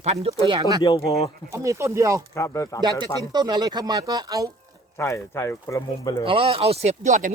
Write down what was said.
พันธุ์ยกตัวอย่างนะ ต้นเดียวพอ เอามีต้นเดียว ครับได้สาม อยากจะกินต้นอะไรเข้ามาก็เอา ใช่ใช่คนละมุมไปเลย เอาแล้วเอาเสียบยอดอย่าง